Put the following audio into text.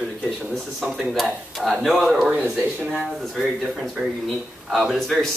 Education. This is something that no other organization has. It's very different, it's very unique, but it's very